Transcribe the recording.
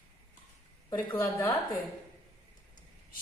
Прикладати.